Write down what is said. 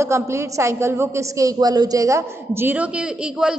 Complete cycle वो किसके equal हो जाएगा, जीरो के इक्वल।